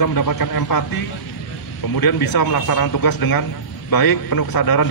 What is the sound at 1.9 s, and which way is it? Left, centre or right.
Speech, left.